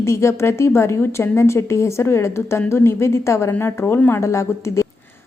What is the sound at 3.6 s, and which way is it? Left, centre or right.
Speech, left.